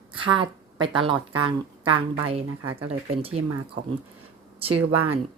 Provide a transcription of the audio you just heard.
คาดไปตลอดกลางกลางใบนะคะ ก็เลยเป็นที่มาของ ชื่อว่าน